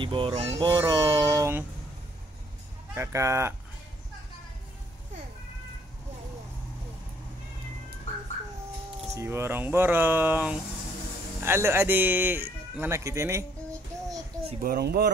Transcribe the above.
Borong-borong. Kakak. Si borong-borong. Halo adik. Mana kita ini? Si borong-borong.